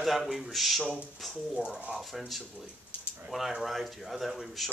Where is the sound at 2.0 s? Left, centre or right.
Centre.